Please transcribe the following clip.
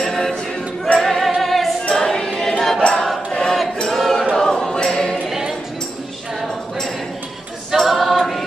To pray, studying about that good old way, and who shall wear the starry